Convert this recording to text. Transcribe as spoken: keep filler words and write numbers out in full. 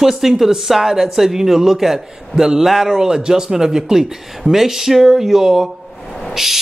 Twisting to the side, that said you need to look at the lateral adjustment of your cleat. Make sure your